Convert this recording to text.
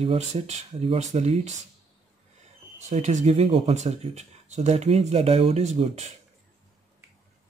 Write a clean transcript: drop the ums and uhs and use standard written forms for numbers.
Reverse it, reverse the leads. So it is giving open circuit. So that means the diode is good.